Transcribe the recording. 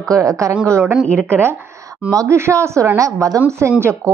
கரங்களுடன் இருக்கிற மகிஷாசுரனை வதம் செஞ்ச.